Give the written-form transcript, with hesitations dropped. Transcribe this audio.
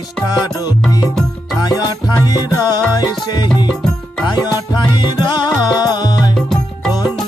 নিষ্ঠারতি ঠায় ঠায় রয়, সেই ঠায় ঠায় রয়।